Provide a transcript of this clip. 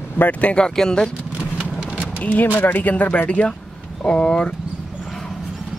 बैठते हैं कार के अंदर। ये मैं गाड़ी के अंदर बैठ गया और।